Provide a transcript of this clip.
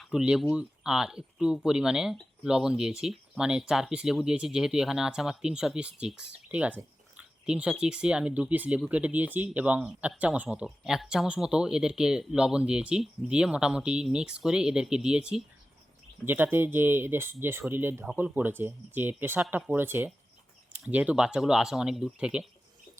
একটু লেবু আর একটু পরিমাণে লবণ দিয়েছি, মানে 4 পিস লেবু দিয়েছি, যেহেতু এখানে আছে আমার 300 পিস চিক্স, ঠিক আছে। 300 চিক্সে আমি 2 পিস লেবু কেটে দিয়েছি এবং এক চামচ মতো এদেরকে লবণ দিয়েছি, দিয়ে মোটামুটি মিক্স করে এদেরকে দিয়েছি, যেটাতে যে এদের যে শরীরে ধকল পড়েছে, যে প্রেশারটা পড়েছে, যেহেতু বাচ্চাগুলো আসে অনেক দূর থেকে।